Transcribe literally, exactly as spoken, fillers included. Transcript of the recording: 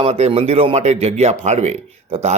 માટે મંદિરો માટે જગ્યા ફાળવે તથા.